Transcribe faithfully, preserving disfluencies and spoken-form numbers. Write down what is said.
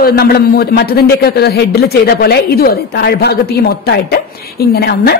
നമ്മൾ മറ്റതിന്റെയൊക്കെ ഹെഡിൽ ചെയ്ത പോലെ ഇതും അതെ താഴ്ഭാഗത്തേക്ക് മൊത്തമായിട്ട് ഇങ്ങനെ ഒന്ന്.